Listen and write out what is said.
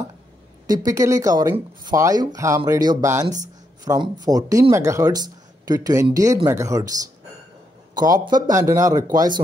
typically covering 5 ham radio bands from 14 MHz to 28 MHz. Cobweb antenna requires